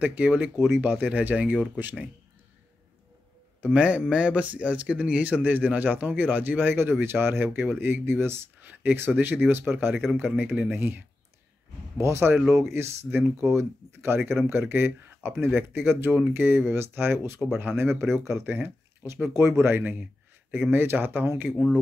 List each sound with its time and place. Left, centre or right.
0.0 s a man's voice: right
3.6 s a man's voice: centre; by 19.8 s right
19.8 s a man's voice: right